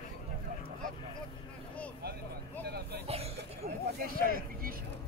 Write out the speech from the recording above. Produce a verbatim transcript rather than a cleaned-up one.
dwadzieścia jest, widzisz?